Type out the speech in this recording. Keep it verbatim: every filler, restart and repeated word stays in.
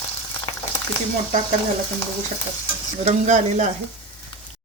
किती मोठा आकार झाला तुम्ही बघू शकता, रंग आलेला आहे.